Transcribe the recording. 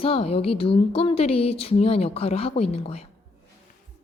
그래서 여기 눈금들이 중요한 역할을 하고 있는 거예요.